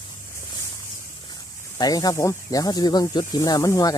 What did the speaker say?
ไปกันครับผม เดี๋ยวเราจะไปเบิ่งจุดที่น้ำมันหัวกัน